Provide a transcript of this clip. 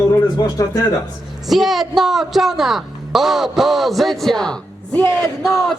Rolę zwłaszcza teraz. Zjednoczona! Opozycja! Zjednoczona!